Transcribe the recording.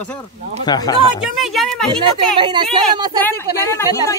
No, yo ya me imagino que imaginación lo más sexy con la ya me imagino.